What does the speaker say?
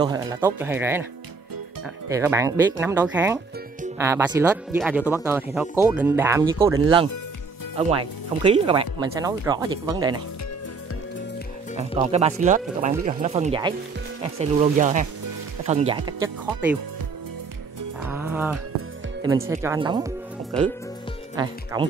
Là tốt cho hệ rễ nè. Thì các bạn biết nấm đối kháng Bacillus với Azotobacter thì nó cố định đạm với cố định lân ở ngoài không khí các bạn. Mình sẽ nói rõ về cái vấn đề này. Còn cái Bacillus thì các bạn biết rồi, nó phân giải cellulose ha, nó phân giải các chất khó tiêu. Đó. Thì mình sẽ cho anh đóng một cử cộng.